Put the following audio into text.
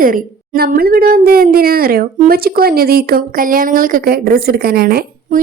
കയറി. നമ്മളിവിടെ വന്നത് എന്തിനാണെന്നറിയോ? ഉമ്മച്ചിക്കും അന്യതീക്കും കല്യാണങ്ങൾക്കൊക്കെ ഡ്രസ്സ് എടുക്കാനാണ്.